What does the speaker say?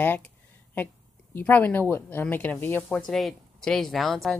Back. You probably know what I'm making a video for today. Today's Valentine's.